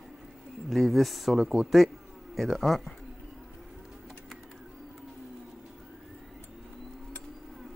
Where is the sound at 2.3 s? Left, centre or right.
Centre.